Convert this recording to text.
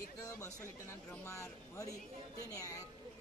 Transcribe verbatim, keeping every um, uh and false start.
એક બસો લીટરના ડ્રમમાં ભરી તેને.